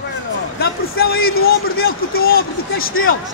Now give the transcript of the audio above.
Dá pressão aí no ombro dele, com o teu ombro, do queixo dele.